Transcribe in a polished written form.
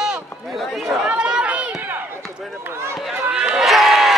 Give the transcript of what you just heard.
Bravo, Lauri!